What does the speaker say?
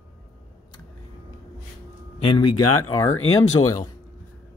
And we got our AMSOIL.